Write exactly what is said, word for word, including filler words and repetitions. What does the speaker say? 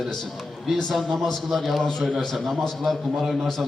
Söylesin. Bir insan namaz kılar yalan söylerse, namaz kılar kumar oynarsa,